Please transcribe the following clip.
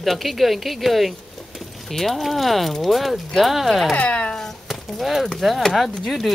Done. Keep going, keep going. Yeah, well done. Yeah. Well done. How did you do?